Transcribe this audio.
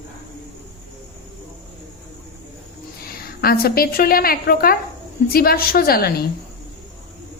আচ্ছা, পেট্রোলিয়াম এক প্রকার জীবাশ্ম জ্বালানি।